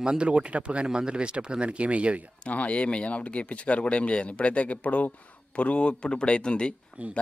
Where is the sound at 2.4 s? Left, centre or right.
Left.